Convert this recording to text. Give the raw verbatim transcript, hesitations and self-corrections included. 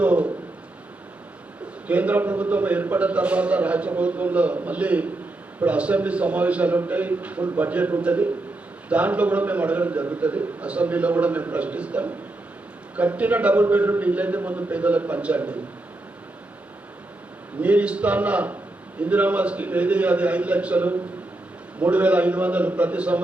కేంద్ర ప్రభుత్వం ఏర్పడిన తర్వాత రాష్ట్ర ప్రభుత్వంలో మళ్ళీ ఇప్పుడు అసెంబ్లీ సమావేశాలు ఉంటాయి, ఫుల్ బడ్జెట్ ఉంటుంది. దాంట్లో కూడా మేము అడగడం జరుగుతుంది. అసెంబ్లీలో కూడా మేము ప్రశ్నిస్తాం. కట్టిన డబుల్ బెడ్రూమ్ ఇల్లు అయితే ముందు పేదలకు పంచండి. మీరు ఇస్తాన్న ఇందిరమ్మ స్కీమ్ ఏది అది ఐదు లక్షలు మూడు వేల ఐదు వందలు ప్రతి సంవత్సరం.